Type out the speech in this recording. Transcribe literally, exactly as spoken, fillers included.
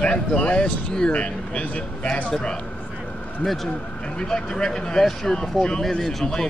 The last year And visit Bastrop. Mentioned And we'd like to recognize last year before the mid-engine Jones and Elaine.